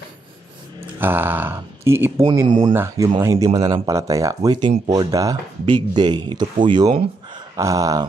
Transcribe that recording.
Iipunin muna yung mga hindi mananampalataya, waiting for the big day. Ito po yung